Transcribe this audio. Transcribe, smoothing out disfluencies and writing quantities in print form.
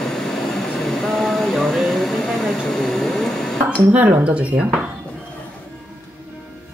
그래서 열을 살살살 주고 중화를 얹어주세요.